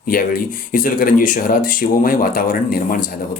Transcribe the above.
यावेळी इचलकरंजी शहरात शिवमय वातावरण निर्माण झालं होतं.